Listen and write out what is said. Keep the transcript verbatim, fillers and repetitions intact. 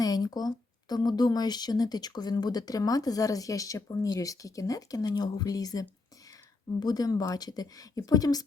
Тому думаю, що ниточку він буде тримати. Зараз я ще помірюю, скільки нитки на нього влізе. Будемо бачити. І потім.